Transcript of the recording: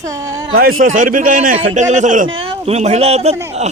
काय सर बीर काय नाही, खड्ड्यात गेलं सगळं. तुम्ही महिला आहात ना?